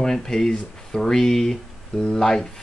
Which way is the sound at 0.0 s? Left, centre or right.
Centre.